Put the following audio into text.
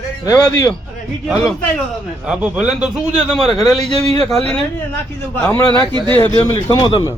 રેવા દ્યો. હાલો. હા, ભલે ને. તો શું છે, તમારે ઘરે લઈ જવી છે ખાલી ને? હમણાં નાખી દે, 2 મિનિટ ખમો તમે.